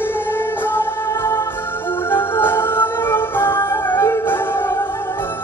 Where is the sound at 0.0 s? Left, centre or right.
Left.